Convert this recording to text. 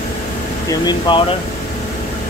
Cumin powder.